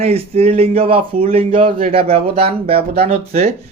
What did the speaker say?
স্ত্রীলিঙ্গ বা পুল্লিঙ্গ যেটা ব্যবধান হচ্ছে।